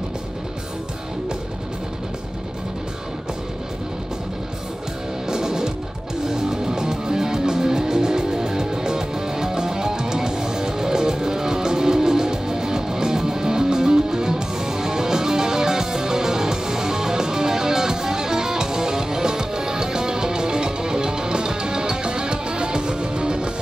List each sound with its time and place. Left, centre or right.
5.3 s music: right